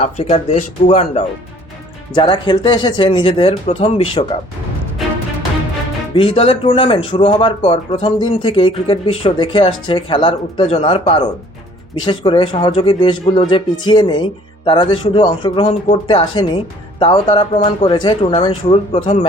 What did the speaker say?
আফ্রিকার দেশ উগান্ডাও, যারা খেলতে এসেছে নিজেদের প্রথম বিশ্বকাপ। 20 দলের টুর্নামেন্ট শুরু হবার পর প্রথম দিন থেকেই ক্রিকেট বিশ্ব দেখে আসছে খেলার উত্তেজনার পারদ। বিশেষ করে সহযোগী দেশগুলো যে পিছিয়ে নেই, তারা যে শুধু অংশগ্রহণ করতে আসেনি, তাও তারা প্রমাণ করেছে টুর্নামেন্ট শুরুর প্রথম।